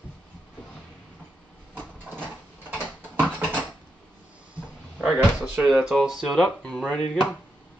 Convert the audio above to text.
Alright guys, I'll show you that's all sealed up and ready to go.